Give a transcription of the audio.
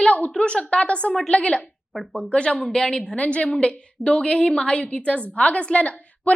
उतरू शकतात असं म्हटलं गेलं. पण पंकजा मुंडे आणि धनंजय मुंडे दोघेही महायुतीचाच भाग असल्यानं.